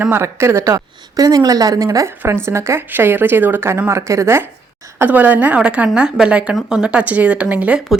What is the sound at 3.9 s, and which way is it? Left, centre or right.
Speech, right.